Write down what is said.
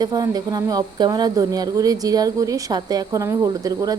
পারেন। দেখুন আমি অফ ক্যামেরা ধনিয়ার গুঁড়ি, জিরার গুঁড়ি, সাথে এখন আমি হলুদের গুঁড়া।